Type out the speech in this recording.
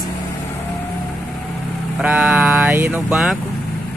Pra ir no banco.